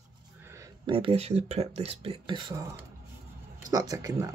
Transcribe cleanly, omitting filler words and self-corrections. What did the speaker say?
Maybe I should have prepped this bit before. It's not taking that